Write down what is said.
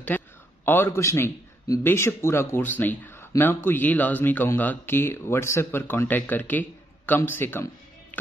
हैं। और कुछ नहीं, बेशक पूरा कोर्स नहीं, मैं आपको ये लाजमी कहूँगा कि व्हाट्सएप पर कांटेक्ट करके कम से कम।